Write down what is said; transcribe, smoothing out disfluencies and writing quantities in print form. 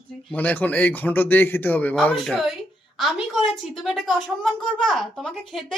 মানে এখন এই ঘন্ট দিয়ে খেতে হবে ভাপা পিঠা। অবশ্যই আমি করেছি, তুমি এটাকে অসম্মান করবা? তোমাকে খেতে।